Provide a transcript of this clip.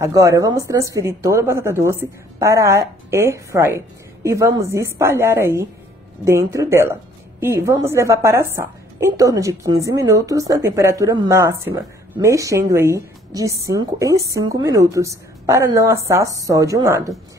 Agora vamos transferir toda a batata doce para a air fryer e vamos espalhar aí dentro dela. E vamos levar para assar em torno de 15 minutos na temperatura máxima, mexendo aí de 5 em 5 minutos para não assar só de um lado.